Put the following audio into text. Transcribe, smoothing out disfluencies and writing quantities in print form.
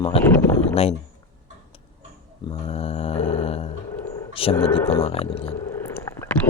Mga idol, mga 9. Mga 9 na di pa mga idol yan.